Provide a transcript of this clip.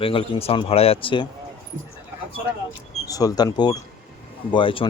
Bengal king sound ভাড়া যাচ্ছে সুলতানপুর বয়চন্ডী।